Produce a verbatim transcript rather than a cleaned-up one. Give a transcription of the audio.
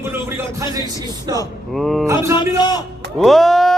분을 우리가 탄생시킵시다. 음. 감사합니다. 와!